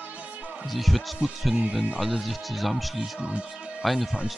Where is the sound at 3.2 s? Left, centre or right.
Right.